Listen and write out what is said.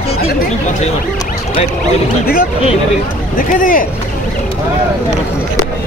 దిగు.